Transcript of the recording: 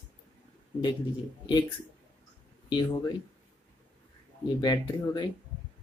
देख लीजिए, एक ये हो गई, ये बैटरी हो गई।